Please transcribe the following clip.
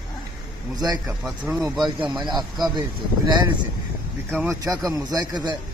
Mozaika, patrono bajda mane akka belto. Glenesin. Bikama čaka mozaika da.